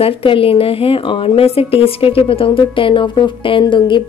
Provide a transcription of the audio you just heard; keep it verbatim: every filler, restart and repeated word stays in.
सर्व कर लेना है। और मैं इसे टेस्ट करके बताऊँ तो ten out of ten दूंगी।